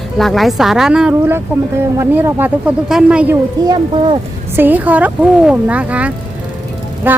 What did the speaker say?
หลากหลายสาระน่ารู้และความบันเทิงวันนี้เราพาทุกคนทุกท่านมาอยู่ที่อำเภอศรีขอรภูมินะคะ เรา